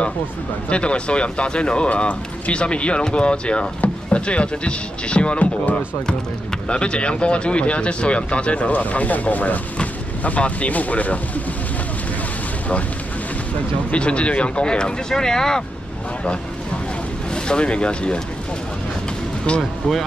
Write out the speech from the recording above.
这顿的酥盐大煎就好啊，比啥物鱼仔拢阁好食啊。最后剩这一箱仔拢无啊。来，欲食阳光，我注意听，这酥盐大煎就好啊，芳讲讲的啦，啊，把甜木过来啦。来，你剩这种阳光尔。来，啥物物件是的？各位不会。